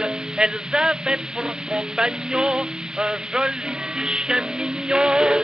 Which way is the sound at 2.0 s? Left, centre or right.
Right.